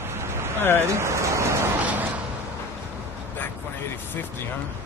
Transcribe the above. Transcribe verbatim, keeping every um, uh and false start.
Alrighty. Back one eighty fifty, huh?